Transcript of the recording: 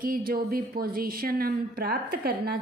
की जो भी पोजीशन हम प्राप्त करना।